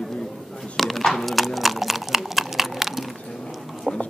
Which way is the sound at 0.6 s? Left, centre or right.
Centre.